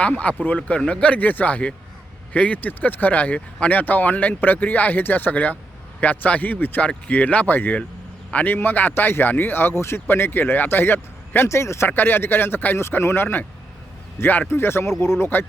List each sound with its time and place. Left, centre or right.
0.0 s a man's voice: centre